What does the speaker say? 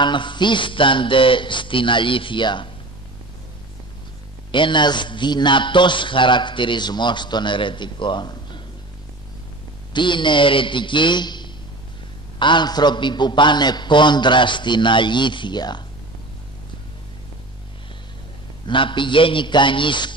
Ανθίστανται στην αλήθεια. Ένας δυνατός χαρακτηρισμός των αιρετικών. Τι είναι αιρετικοί; Άνθρωποι που πάνε κόντρα στην αλήθεια. Να πηγαίνει κανείς